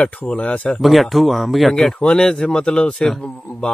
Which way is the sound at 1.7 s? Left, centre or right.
Centre.